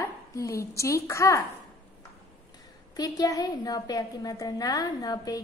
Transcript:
लीची खा। फिर क्या है? न पे आ की मात्रा ना, न पे।